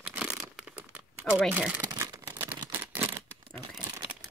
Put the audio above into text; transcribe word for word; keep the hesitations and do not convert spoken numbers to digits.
Oh, right here. Okay.